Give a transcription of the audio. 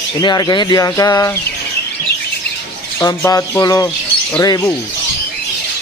Ini harganya di angka 40.000.